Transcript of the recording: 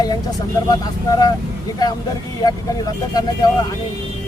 यांच्या संदर्भात असणारा जे काही आमदारकी या ठिकाणी रद्द करण्यात यावं आणि.